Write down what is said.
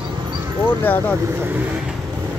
اوہ لائٹ آندی پئی سامنے۔